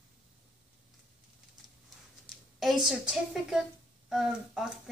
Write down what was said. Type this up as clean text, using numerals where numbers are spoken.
A certificate of